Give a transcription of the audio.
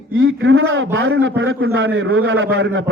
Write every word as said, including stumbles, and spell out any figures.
ఈ క్రిముల బారిన పడకుండానే, రోగాల బారిన.